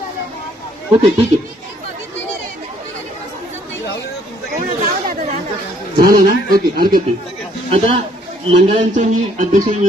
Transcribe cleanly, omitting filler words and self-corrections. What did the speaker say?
Okay, ठीक आहे, झालं ना? ओके, हरकत नाही. आता मंडळांच्या मी अध्यक्षांना.